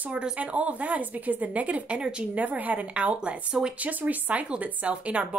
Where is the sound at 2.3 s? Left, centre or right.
Right.